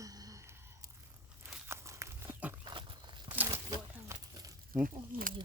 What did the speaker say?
บ่ทาง โอ้มีอยู่